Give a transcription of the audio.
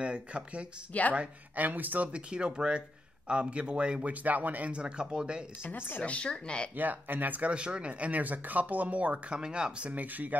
The cupcakes. Yep. Right? And we still have the Keto Brick giveaway, which that one ends in a couple of days. And that's got a shirt in it. Yeah, and that's got a shirt in it. And there's a couple of more coming up, so make sure you guys